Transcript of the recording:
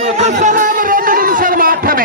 సమయం 2 నిమిషాలు మాత్రమే.